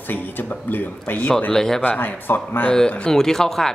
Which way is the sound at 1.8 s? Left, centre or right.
Left.